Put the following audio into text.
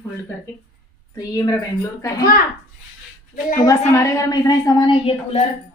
Fold करके। तो ये मेरा बेंगलोर का है। तो बस हमारे घर में इतना ही सामान है। ये कूलर।